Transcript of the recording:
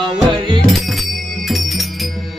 Worry.